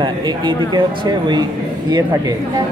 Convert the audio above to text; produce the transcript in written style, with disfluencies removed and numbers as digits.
এইদিকে হচ্ছে ওই ইয়ে থাকে।